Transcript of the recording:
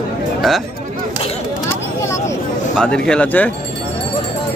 হ্যাঁ, বাদির খেল আছে।